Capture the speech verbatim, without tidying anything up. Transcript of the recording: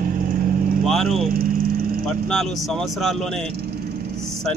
వారు పద్నాలుగు సంవత్సరాల్లోనే.